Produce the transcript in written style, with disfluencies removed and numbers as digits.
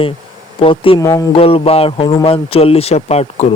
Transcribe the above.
প্রতি মঙ্গলবার হনুমান চল্লিশা পাঠ করুন।